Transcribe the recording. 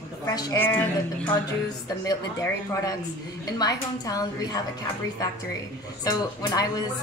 Fresh air, the produce, the milk, the dairy products. In my hometown, we have a Cadbury factory. So when I was